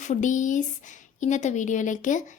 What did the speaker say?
Foodies, ഇന്നത്തെ വീഡിയോയിലേക്ക്.